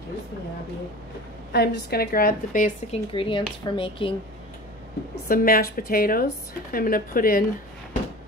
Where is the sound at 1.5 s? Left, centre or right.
Left.